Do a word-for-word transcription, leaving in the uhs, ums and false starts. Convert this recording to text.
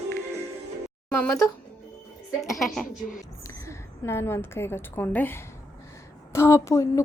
ಮಮ್ಮದು ನಾನು ಒಂದು ಕೈಗೆ ಹಚ್ಕೊಂಡೆ. ಪಾಪು ಇನ್ನೂ.